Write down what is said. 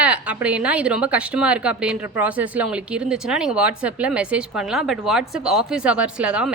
அப்படின்னா, இது ரொம்ப கஷ்டமாக இருக்குது அப்படின்ற ப்ராசஸில் உங்களுக்கு இருந்துச்சுன்னா நீங்கள் வாட்ஸ்அப்பில் மெசேஜ் பண்ணலாம். But WhatsApp office ஹவர்ஸில் தான்.